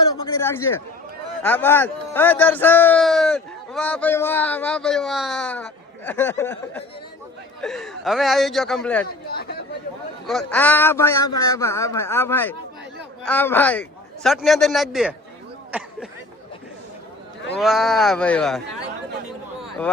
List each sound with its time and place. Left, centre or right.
0.4 s a man's voice: centre
9.3 s speech: left
10.2 s a man's voice: centre
17.6 s a man's voice: centre